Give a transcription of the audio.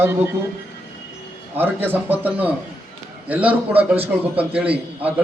ಆಗಬೇಕು, ಆರೋಗ್ಯ ಸಂಪತ್ತನ್ನು ಎಲ್ಲರೂ ಕೂಡ ಗಳಿಸ್ಕೊಳ್ಬೇಕು ಅಂತೇಳಿ ಆ.